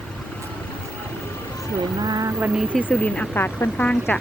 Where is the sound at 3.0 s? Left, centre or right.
Left.